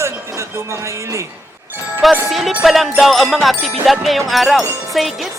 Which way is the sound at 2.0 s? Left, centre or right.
Centre.